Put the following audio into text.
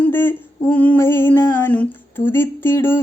உம்மை நானும் துதித்திடு.